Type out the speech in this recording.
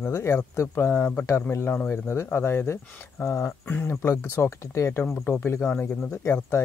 Earth ടെർമിനലാണ് വരുന്നത്. അതായത് plug സോക്കറ്റിന്റെ ഏറ്റവും ടോപ്പിൽ കാണിക്കുന്നത് എർത്ത്.